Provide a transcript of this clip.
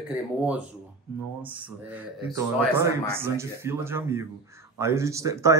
Cremoso. Nossa. Então, ela tá aí precisando de fila de amigo. Aí a gente tá.